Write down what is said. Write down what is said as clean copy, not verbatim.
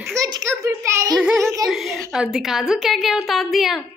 कुछ कपड़े पहले ही कर दिए। अब दिखा दूं क्या क्या उतार दिया।